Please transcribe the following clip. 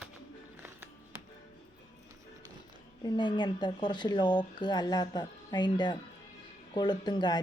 പിന്നെ ഇങ്ങനത്തെ കുറച്ച് ലോക്ക് അല്ലാത്ത അതിന്റെ കൊളുത്തും.